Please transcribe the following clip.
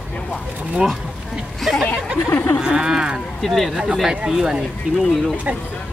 โอ้ ติดเลทนะ ติดเลท เอาไปตีวันนี้ กินลูกนี้ลูก